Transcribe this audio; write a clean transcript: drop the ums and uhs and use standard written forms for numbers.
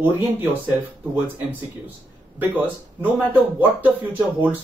Orient yourself towards MCQs, because no matter what the future holds